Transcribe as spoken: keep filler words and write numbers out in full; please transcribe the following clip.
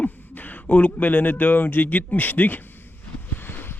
Olukbelen'e daha önce gitmiştik.